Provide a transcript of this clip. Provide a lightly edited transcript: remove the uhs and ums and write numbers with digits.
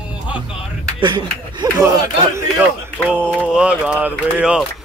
Juha Kartio! Juha Kartio! Juha Kartio!